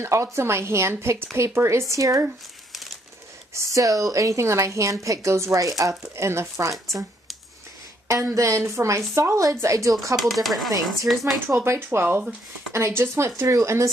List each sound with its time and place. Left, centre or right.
0.0 s a woman's voice: right
3.5 s a woman's voice: right
8.4 s a woman's voice: right
10.1 s speech: centre
11.3 s a woman's voice: right